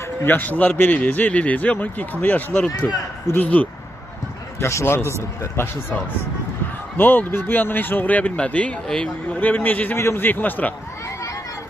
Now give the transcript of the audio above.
Yaşlılar belə eləyəcək, elə eləyəcək, amma ki, yaşlılar uddu. Uduzdu. Yaşlılar dızdı. Başın sağ olsun. Nə oldu? Biz bu yandan heç nə uğraya bilmədik. Uğraya bilməyəcəksə videomuzu yekunlaşdıraq.